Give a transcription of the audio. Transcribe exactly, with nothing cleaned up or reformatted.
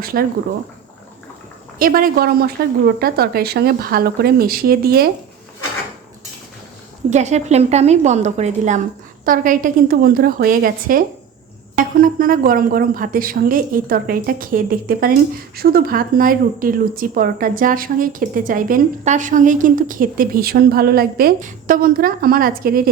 মশলার গুঁড়ো। এবারে গরম মশলার গুঁড়োটা তরকারির সঙ্গে ভালো করে মিশিয়ে দিয়ে গ্যাসের ফ্লেমটা আমি বন্ধ করে দিলাম। তরকারিটা কিন্তু বন্ধুরা হয়ে গেছে। এখন আপনারা গরম গরম ভাতের সঙ্গে এই তরকারিটা খেয়ে দেখতে পারেন। শুধু ভাত নয়, রুটি, লুচি, পরোটা যার সঙ্গে খেতে চাইবেন তার সঙ্গেই কিন্তু খেতে ভীষণ ভালো লাগবে। তো বন্ধুরা, আমার আজকের এই